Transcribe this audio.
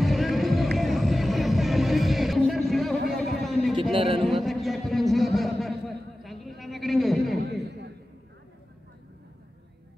कितना रन हुआ? सामना करेंगे।